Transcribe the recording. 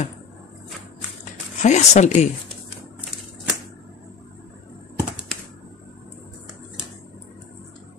هيحصل إيه؟